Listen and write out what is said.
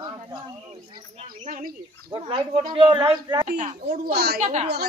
ଗୋଟେ ଲାଇଟ୍, ଗୋଟେ ଦିଅ, ଲାଇଟ୍, ଲାଇଟ୍। ଅଡୁଆ, ଅଡୁଆ।